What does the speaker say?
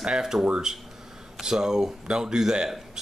afterwards. So don't do that.